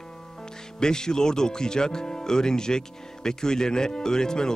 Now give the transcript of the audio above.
5 yıl orada okuyacak, öğrenecek ve köylerine öğretmen